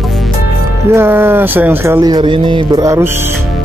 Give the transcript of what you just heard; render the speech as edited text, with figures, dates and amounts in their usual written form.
Ya, sayang sekali hari ini berarus.